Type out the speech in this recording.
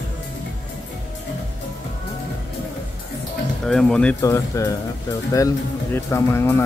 Está bien bonito este hotel. Aquí estamos en una